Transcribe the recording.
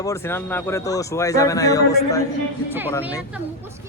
আবার স্নান না করে তো শোয়াই যাবে না এই অবস্থায়, কিচ্ছু করার নেই।